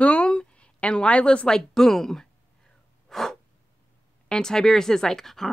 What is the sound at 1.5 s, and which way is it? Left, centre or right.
Speech, centre.